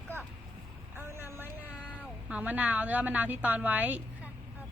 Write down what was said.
ก็เอาน้ำมะนาว เอามะนาวเนื้อมะนาวที่ตอนไว้ ค่ะเอา